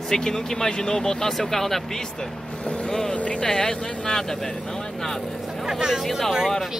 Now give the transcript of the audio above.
Você que nunca imaginou botar seu carro na pista, R$ 30 não é nada, velho. Não é nada. É um rolezinho da hora.